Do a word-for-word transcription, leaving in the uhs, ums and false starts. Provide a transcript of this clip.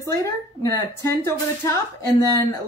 Later, I'm gonna tent over the top and then